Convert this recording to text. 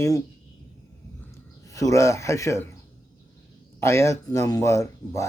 সূরা হাশর, আয়াত নম্বর 22।